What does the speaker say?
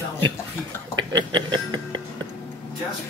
People.